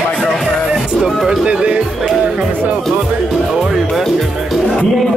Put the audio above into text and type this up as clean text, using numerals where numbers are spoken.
My girlfriend. It's the birthday day. Thank you for coming. What's up, brother? How are you, man? Good, man.